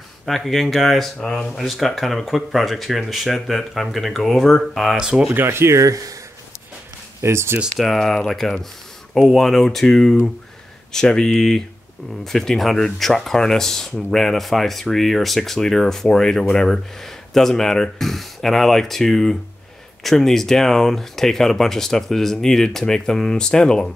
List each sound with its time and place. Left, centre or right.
0.4 s speech: centre
1.3 s speech: centre
1.6 s speech: centre
5.3 s speech: right
7.2 s speech: right
7.8 s speech: centre